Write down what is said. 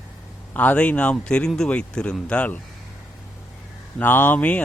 அதை நாம் தெரிந்து வைத்திருந்தால் நாமே.